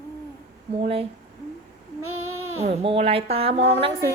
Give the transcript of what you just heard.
โมอะไร แม่ เออโมอะไรตามองหนังสือ